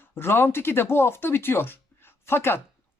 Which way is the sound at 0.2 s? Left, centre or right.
Left.